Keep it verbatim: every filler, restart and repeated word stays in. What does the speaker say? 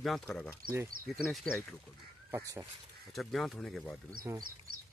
ब्यांत करेगा जी। इतने इसकी हाइट रुकेगी। अच्छा। अच्छा, ब्यांत होने के बाद में हाँ।